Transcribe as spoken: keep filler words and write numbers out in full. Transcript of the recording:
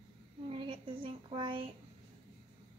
I'm gonna get the zinc white.